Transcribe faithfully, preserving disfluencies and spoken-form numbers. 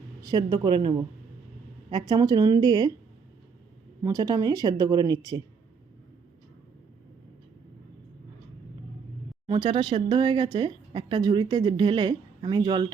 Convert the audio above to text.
সেদ্ধ করে নেব। এক চামচ নুন দিয়ে মোচাটা আমি সেদ্ধ করে নিচ্ছি। মোচাটা সেদ্ধ হয়ে গেছে। একটা ঝুড়িতে ঢেলে আমি জলটা।